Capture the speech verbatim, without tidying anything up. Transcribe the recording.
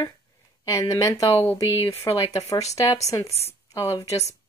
And the menthol will be for like the first step, since I'll have just